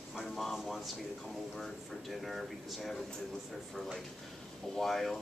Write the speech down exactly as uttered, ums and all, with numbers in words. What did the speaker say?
My mom wants me to come over for dinner because I haven't been with her for like a while.